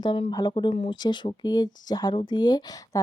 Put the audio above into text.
তো আমি ভালো করে মুছে শুকিয়ে ঝাড়ু দিয়ে।